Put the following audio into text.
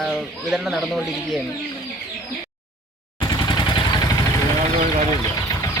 വിതരണം നടന്നുകൊണ്ടിരിക്കുകയാണ്. കാര്യമില്ല.